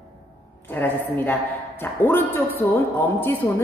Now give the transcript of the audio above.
잘하셨습니다. 자, 오른쪽 손, 엄지손을